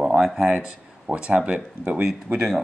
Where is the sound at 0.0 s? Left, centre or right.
Centre.